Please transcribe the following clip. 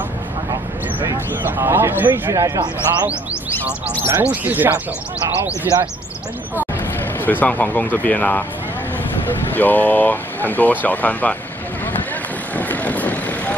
好，可以，好，我们一起来上。好，同时下手。好，一起来。水上皇宫这边啊，有很多小摊贩。